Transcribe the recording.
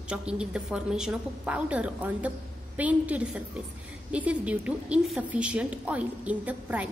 Chalking is the formation of a powder on the painted surface. This is due to insufficient oil in the primer.